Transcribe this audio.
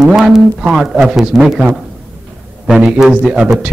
One part of his makeup than he is the other two.